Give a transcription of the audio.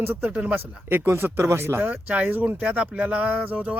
70 ton बसला. 69 बसला. इथं 40 गुंठ्यात आपल्याला जवळजवळ.